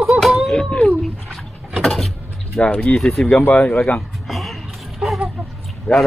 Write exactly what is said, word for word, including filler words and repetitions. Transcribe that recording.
Dah pergi sesi bergambar kat belakang. Dah.